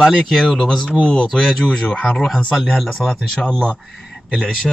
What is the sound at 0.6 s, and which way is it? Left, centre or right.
Speech, left.